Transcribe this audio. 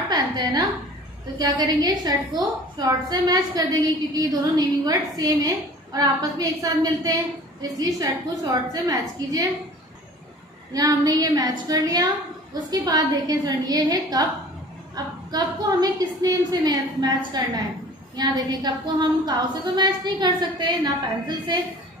पहनते हैं ना, तो क्या करेंगे, शर्ट को शॉर्ट से मैच कर देंगे, क्योंकि ये दोनों naming word same है और आपस में एक साथ मिलते हैं, तो इसलिए शर्ट को शॉर्ट से मैच कीजिए। यहाँ हमने ये मैच कर लिया। उसके बाद देखें स्टूडेंट, ये है कप। अब कप को हमें किस नेम से मैच करना है? यहाँ देखें, कप को हम काउ से तो मैच नहीं कर सकते, ना पेंसिल से।